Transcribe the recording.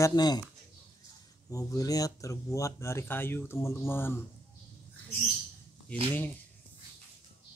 Lihat nih, mobilnya terbuat dari kayu teman-teman. Ini.